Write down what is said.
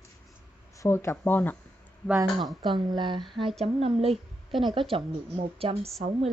Phôi carbon ạ. Và ngọn cần là 2.5 ly. Cây này có trọng lượng 165.